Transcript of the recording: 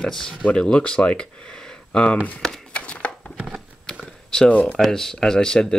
That's what it looks like. So as I said,